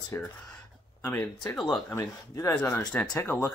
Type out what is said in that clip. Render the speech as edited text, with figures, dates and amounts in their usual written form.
Here. I mean, take a look. I mean, you guys gotta understand. Take a look.